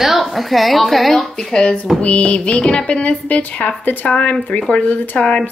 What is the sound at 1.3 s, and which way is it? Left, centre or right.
Music, centre.